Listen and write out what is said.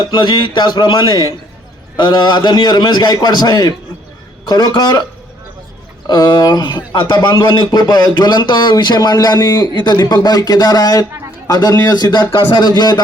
रत्नजी, त्याचप्रमाणे आदरणीय रमेश गायकवाड साहेब, खरोखर आता बांधवांनी खूप ज्वलंत विषय मांडले आणि इथे दीपकभाई केदार आहेत, आदरणीय सिद्धार्थ कासारे जे आहेत.